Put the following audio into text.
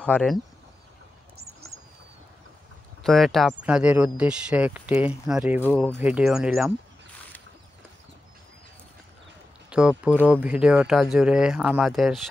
Horn. তো এটা আপনাদের উদ্দেশ্যে একটি রিভিউ ভিডিও নিলাম। তো পুরো ভিডিওটা জুড়ে আমাদের।